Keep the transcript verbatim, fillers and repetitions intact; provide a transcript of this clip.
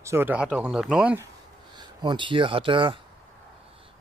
So, da hat er hundertneun und hier hat er